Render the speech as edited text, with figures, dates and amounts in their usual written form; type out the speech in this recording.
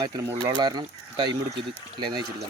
മുള്ളുള്ള കാരണം ടൈം എടുക്കും ഇത് അല്ലേ നയിച്ചെടുക്കാൻ.